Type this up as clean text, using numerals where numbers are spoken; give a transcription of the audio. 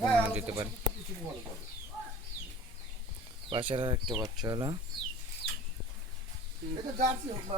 কমানো যেতে পারে। পাশের আর একটা বাচ্চা হলো। এটা জার্সি।